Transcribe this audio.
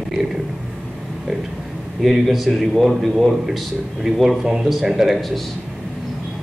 Created, right? Here you can see revolve, it's revolve from the center axis.